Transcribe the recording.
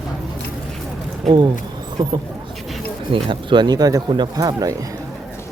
โอ้ นี่ครับ ส่วนนี้ก็จะคุณภาพหน่อย